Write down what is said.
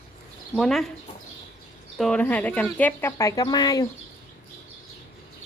บ่นะ โตนะให้แต่กันเก็บกลับไปกลับมาอยู่